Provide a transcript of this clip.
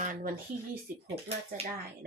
วันที่ 26 น่าจะได้